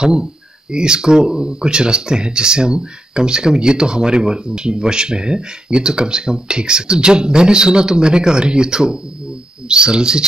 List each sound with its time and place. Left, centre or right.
0.0 s speech: centre